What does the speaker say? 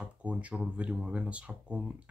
انشروا الفيديو ما بين أصحابكم.